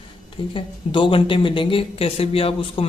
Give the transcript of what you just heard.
ठीक है, 2 घंटे मिलेंगे, कैसे भी आप उसको।